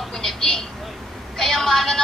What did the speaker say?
Punyagi. Kayamanan.